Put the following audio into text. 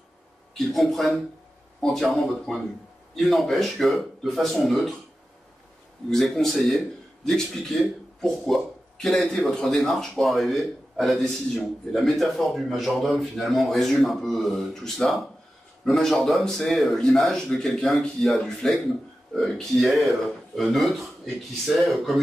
qu'ils comprennent entièrement votre point de vue. Il n'empêche que, de façon neutre, il vous est conseillé d'expliquer pourquoi, quelle a été votre démarche pour arriver à la décision. Et la métaphore du majordome, finalement, résume un peu tout cela. Le majordome, c'est l'image de quelqu'un qui a du flegme, qui est neutre et qui sait communiquer.